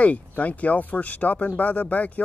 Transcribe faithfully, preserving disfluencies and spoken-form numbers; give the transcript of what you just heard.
Hey, thank y'all for stopping by the backyard.